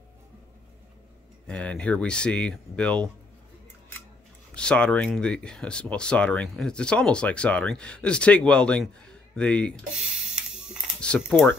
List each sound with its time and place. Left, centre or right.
1.5 s speech: centre
4.6 s speech: centre
9.3 s a sound: centre